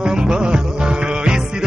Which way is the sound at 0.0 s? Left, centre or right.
Centre.